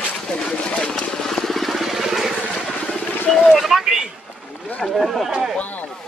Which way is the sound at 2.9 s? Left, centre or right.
Centre.